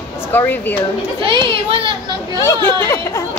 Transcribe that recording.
Score review. Hey, wala na, guys.